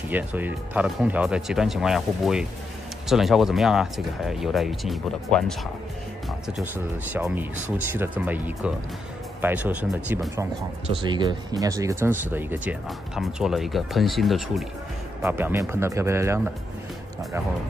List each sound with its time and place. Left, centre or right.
0.1 s speech: centre